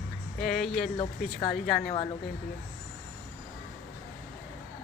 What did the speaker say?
ये लो पिचकारी जाने वालों के लिए।